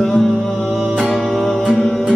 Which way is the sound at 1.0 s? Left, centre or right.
Centre.